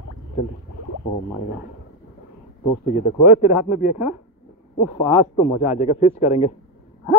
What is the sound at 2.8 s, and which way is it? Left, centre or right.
Speech, left.